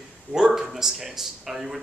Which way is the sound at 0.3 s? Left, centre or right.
Centre.